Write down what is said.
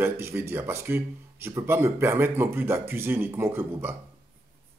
Je vais dire, parce que je ne peux pas me permettre non plus d'accuser uniquement que Booba.